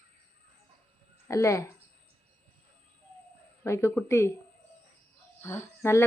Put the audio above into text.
അല്ലേ വൈക്കക്കുട്ടി? നല്ല.